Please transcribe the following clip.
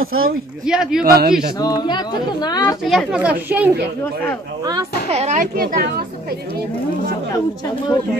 یا چھُ نار تہٕ یَتھ منٛز آو شیٚنٛگہِ۔ آسَکھ رۄپیہِ 10 آسَکھ کینٛہہ۔